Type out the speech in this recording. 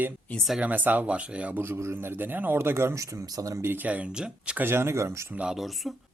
Instagram hesabı var abur cubur ürünleri deneyen. Orada görmüştüm sanırım 1-2 ay önce. Çıkacağını görmüştüm daha doğrusu.